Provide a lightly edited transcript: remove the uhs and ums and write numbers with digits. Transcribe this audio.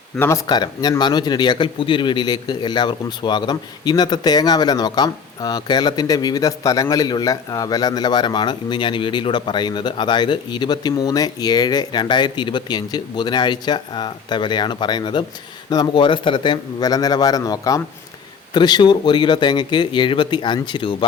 നമസ്കാരം, ഞാൻ മനോജ് നെടിയാക്കൽ. പുതിയൊരു വീഡിയോയിലേക്ക് എല്ലാവർക്കും സ്വാഗതം. ഇന്നത്തെ തേങ്ങാ വില നോക്കാം. കേരളത്തിന്റെ വിവിധ സ്ഥലങ്ങളിലുള്ള വില നിലവാരമാണ് ഇന്ന് ഞാൻ ഈ വീഡിയോയിലൂടെ പറയുന്നത്. അതായത് 23/7/2025 ബുധനാഴ്ച വിലയാണ് പറയുന്നത്. ഇന്ന് നമുക്ക് ഓരോ സ്ഥലത്തെയും വില നിലവാരം നോക്കാം. തൃശ്ശൂർ ഒരു കിലോ തേങ്ങയ്ക്ക് 75 രൂപ.